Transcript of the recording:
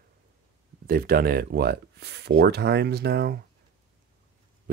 They've done it, what, 4 times now?